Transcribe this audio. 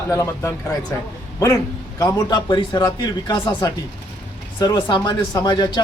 आपल्याला मतदान करायचं आहे. म्हणून कामोठा परिसरातील विकासासाठी सर्वसामान्य समाजाच्या.